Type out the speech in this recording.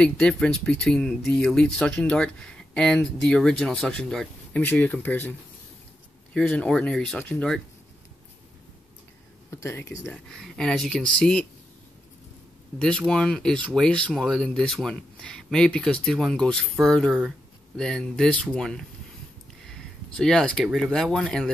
Big difference between the Elite Suction Dart and the original suction dart. Let me show you a comparison. Here's an ordinary suction dart. What the heck is that? And as you can see, this one is way smaller than this one. Maybe because this one goes further than this one. So yeah, let's get rid of that one and